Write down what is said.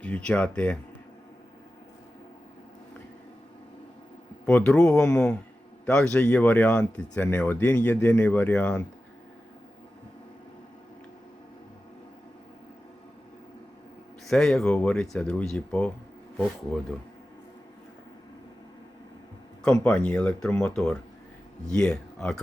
Підключати по-другому. Також є варіанти, це не один єдиний варіант. Все, як говориться, друзі, по ходу. Компанії «Електромотор» є.